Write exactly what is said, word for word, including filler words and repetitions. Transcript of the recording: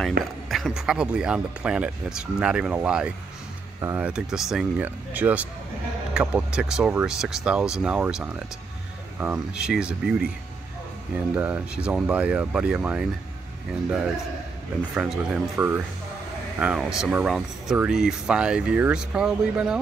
Probably on the planet. It's not even a lie. Uh, I think this thing just a couple ticks over six thousand hours on it. Um, she's a beauty, and uh, she's owned by a buddy of mine, and I've been friends with him for, I don't know, somewhere around thirty-five years probably by now.